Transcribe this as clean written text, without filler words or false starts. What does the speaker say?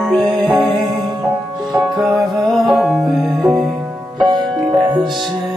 Rain, carve away the ashes.